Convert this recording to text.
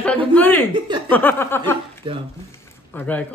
Like a pudding. Damn. All right.